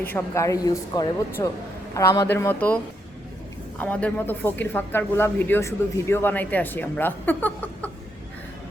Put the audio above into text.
সব গাড়ি ইউজ করে, বুঝছো? আর আমাদের মতো ফকির ফাক্কারগুলা ভিডিও, শুধু ভিডিও বানাইতে আসি আমরা।